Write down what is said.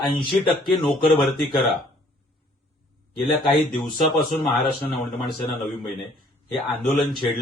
80% नोकर भरती करा. गेल्या काही दिवसापासून महाराष्ट्र नवनिर्माण सेना नवी मुंबईने हे आंदोलन छेडलं.